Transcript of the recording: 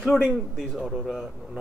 Including these Aurora.